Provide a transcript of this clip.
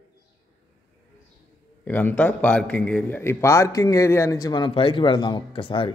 ఇదంతా parking area. ఈ parking area నుంచి మనం పైకి వెళదాం ఒక్కసారి.